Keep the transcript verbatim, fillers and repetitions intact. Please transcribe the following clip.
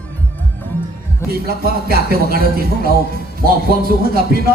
ทีมรักฟ้าจากจังหวัดกาฬสินธุ์ของเรามอบความสุขให้กับพี่น้อง